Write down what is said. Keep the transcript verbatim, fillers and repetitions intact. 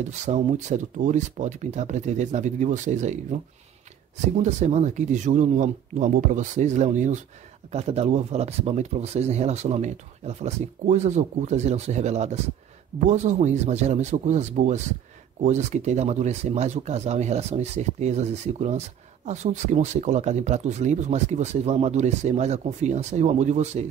Sedução, muitos sedutores, pode pintar pretendentes na vida de vocês aí, viu? Segunda semana aqui de julho no, no amor para vocês, leoninos, a carta da lua fala principalmente para vocês em relacionamento. Ela fala assim, coisas ocultas irão ser reveladas, boas ou ruins, mas geralmente são coisas boas, coisas que tendem a amadurecer mais o casal em relação a incertezas e insegurança, assuntos que vão ser colocados em pratos limpos, mas que vocês vão amadurecer mais a confiança e o amor de vocês.